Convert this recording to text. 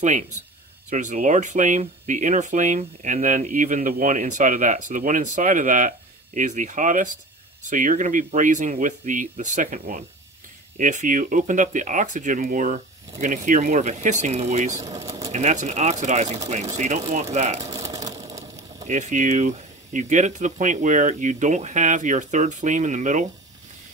Flames. So there's the large flame, the inner flame, and then even the one inside of that. So the one inside of that is the hottest, so you're going to be brazing with the second one. If you opened up the oxygen more, you're going to hear more of a hissing noise, and that's an oxidizing flame, so you don't want that. If you get it to the point where you don't have your third flame in the middle,